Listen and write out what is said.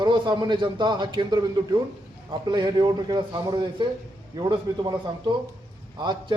सर्वसामान्य जनता हा केंद्रबिंदू ठेवून आपल्याला ह्या निवडणुकीला सामोरं जायचं, एवढंच मी तुम्हाला सांगतो. आजच्या.